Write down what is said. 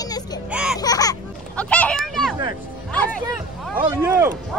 This kid. Okay, here we go. Who's next? Oh, you.